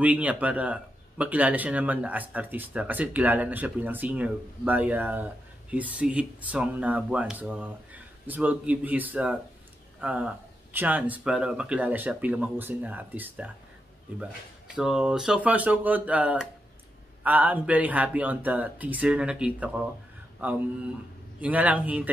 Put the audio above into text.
Way niya para makilala siya naman na as artista kasi kilala na siya bilang singer by his hit song na Buwan. So this will give his chance para makilala siya bilang mahusay na artista, diba? So far so good. I'm very happy on the teaser na nakita ko. Yun nga lang, hihintay.